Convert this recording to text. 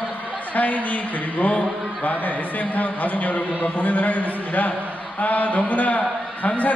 샤이니 그리고 많은 SM타운 가족 여러분과 공연을 하게 됐습니다. 아, 너무나 감사.